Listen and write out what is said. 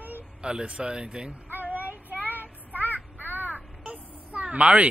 Alyssa, anything? Mari.